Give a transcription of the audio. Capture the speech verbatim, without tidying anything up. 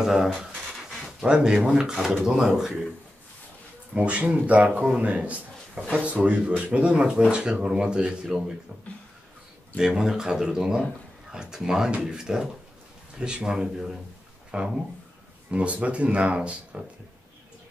Вай меҳмони қадрдон охи. Мошин дар кор нест, фақат соҳиб бош. Медонӣ, ман бояд чӣ хел ҳурмату эҳтиром мекунам. Меҳмони қадрдона ҳатман гирифта пеши ман мебиёрем. Фаҳмо? Муносибати нағз.